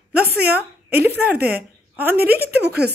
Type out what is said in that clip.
Nasıl ya? Elif nerede? Aa, nereye gitti bu kız?